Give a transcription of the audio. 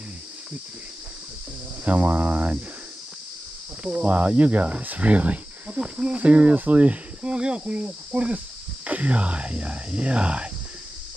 Come on. Wow, you guys, really? Seriously? この辺はこれです。 Yeah.